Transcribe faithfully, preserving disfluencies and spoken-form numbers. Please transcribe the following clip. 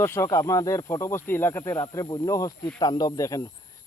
দর্শক, আপনাদের ফটোবস্তি এলাকাতে রাত্রে বন্য হস্তির তাণ্ডব দেখেন।